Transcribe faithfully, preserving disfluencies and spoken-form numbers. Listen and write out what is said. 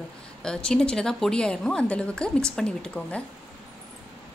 சின்ன சின்னதாக பொடியாயிரணும், அந்தளவுக்கு மிக்ஸ் பண்ணி விட்டுக்கோங்க.